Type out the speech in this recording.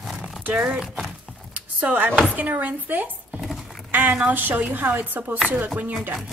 dirt. So I'm just gonna rinse this and I'll show you how it's supposed to look when you're done.